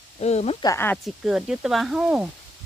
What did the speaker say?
มันก็อาจสิเกิดอยู่แต่ว่าเฮา